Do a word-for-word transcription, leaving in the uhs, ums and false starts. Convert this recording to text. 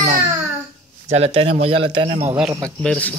Ya la tenemos, ya la tenemos. Verbac versus.